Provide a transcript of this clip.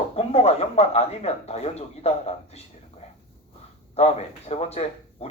분모가 0만 아니면 다 연속이다 라는 뜻이 되는 거예요. 다음에 세 번째, 우리.